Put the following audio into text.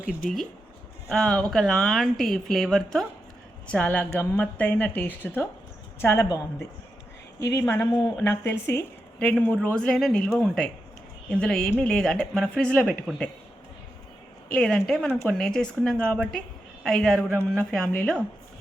దిగి ఒకలాంటి ఫ్లేవర్తో చాలా గమ్మత్తైన టేస్ట్తో చాలా బాగుంది. ఇవి మనము నాకు తెలిసి 2-3 రోజులైనా నిల్వ ఉంటాయి. ఇందులో ఏమీ లేదు అంటే మనం ఫ్రిడ్జ్లో పెట్టుకుంటే, లేదంటే మనం కొన్నే చేసుకున్నాం కాబట్టి 5-6 ఉన్న ఫ్యామిలీలో.